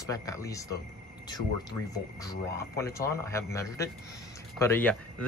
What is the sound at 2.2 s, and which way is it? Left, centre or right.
Speech, centre.